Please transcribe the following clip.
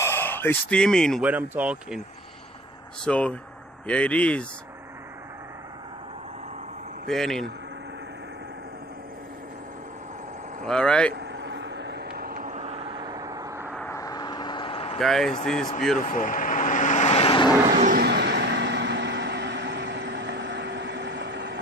It's steaming when I'm talking. So here it is, burning. All right, guys, this is beautiful.